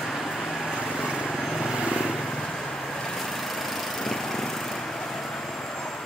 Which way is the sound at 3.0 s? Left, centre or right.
Centre.